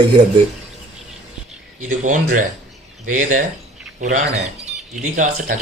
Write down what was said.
இது போன்ற வேத, புராண, இதிகாச.